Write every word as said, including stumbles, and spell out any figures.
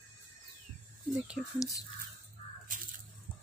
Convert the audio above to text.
देखिए फ्रेंड्स।